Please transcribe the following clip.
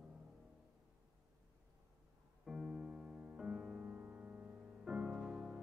(no speech)